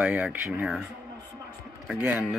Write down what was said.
Action here. Again,